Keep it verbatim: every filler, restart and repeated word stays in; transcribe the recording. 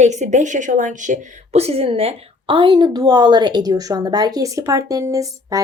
Eksi beş yaş olan kişi bu sizinle aynı duaları ediyor şu anda. Belki eski partneriniz, belki